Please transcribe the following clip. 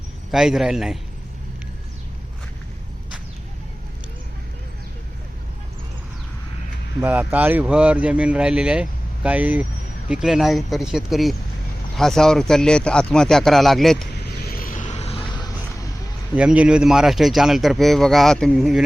काहीच राहिलं नाही. बघा, काळी भर जमीन राहिलेली आहे, काही पिकले नाही तरी शेतकरी फासावर चाललेत, आत्महत्या करायला लागलेत. MG news Maharashtra चॅनलतर्फे बघा तुम्ही.